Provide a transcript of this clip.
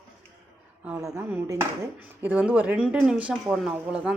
அவ்வளோதான், முடிஞ்சது. இது வந்து ஒரு 2 நிமிஷம் போடணும், அவ்வளோதான்.